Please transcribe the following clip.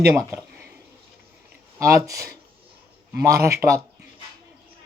वंदे मातरम. आज महाराष्ट्रात.